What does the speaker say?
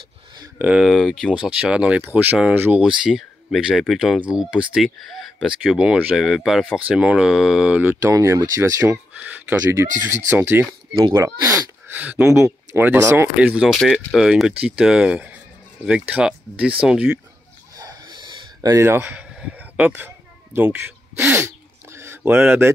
Qui vont sortir là dans les prochains jours aussi, mais que j'avais pas eu le temps de vous poster parce que bon, j'avais pas forcément le temps ni la motivation car j'ai eu des petits soucis de santé. Donc voilà. Donc bon, on la descend et je vous en fais une petite Vectra descendue. Elle est là. Hop. Donc voilà la bête.